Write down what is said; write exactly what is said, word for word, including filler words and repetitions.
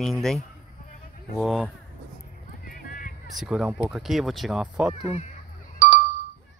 Linda, hein? Vou segurar um pouco aqui, vou tirar uma foto.